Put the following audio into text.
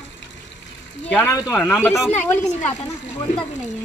क्या नाम है तुम्हारा? नाम बताओ। बोल भी नहीं पाता ना, बोलता भी नहीं है।